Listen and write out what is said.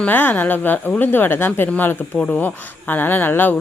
நல்லா உளுந்து வடை தான் பெருமாளுக்கு போடுவோம். அதனால் நல்லா.